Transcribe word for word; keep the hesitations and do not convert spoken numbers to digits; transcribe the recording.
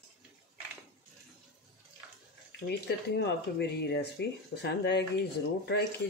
उम्मीद करती हूँ आपको मेरी रेसिपी पसंद आएगी, ज़रूर ट्राई कीजिए।